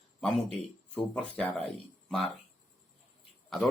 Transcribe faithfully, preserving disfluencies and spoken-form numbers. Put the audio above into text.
Mammootty super സ്റ്റാറായി മാറി. അതോടെ.